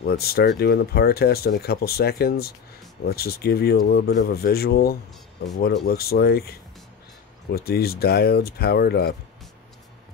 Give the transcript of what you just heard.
Let's start doing the PAR test in a couple seconds. Let's just give you a little bit of a visual of what it looks like with these diodes powered up.